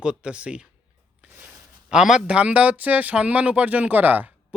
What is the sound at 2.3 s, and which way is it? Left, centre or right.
Speech, right.